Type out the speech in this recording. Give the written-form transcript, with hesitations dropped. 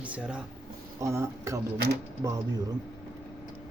Bilgisayara ana kablomu bağlıyorum.